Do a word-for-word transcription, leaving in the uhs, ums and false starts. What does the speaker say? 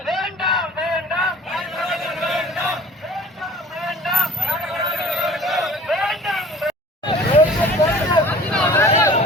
வேண்டாம், வேண்டாம், வேண்டாம், வேண்டாம், வேண்டாம்.